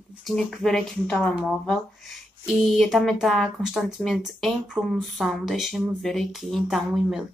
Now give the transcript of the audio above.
Tinha que ver aqui no telemóvel. E também está constantemente em promoção. Deixem-me ver aqui então o e-mail.